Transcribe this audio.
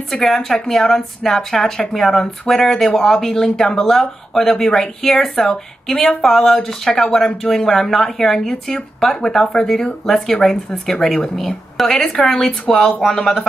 Instagram, check me out on Snapchat, check me out on Twitter. They will all be linked down below, or they'll be right here. So give me a follow. Just check out what I'm doing when I'm not here on YouTube. But without further ado, let's get right into this get ready with me. So it is currently 12 on the motherfucking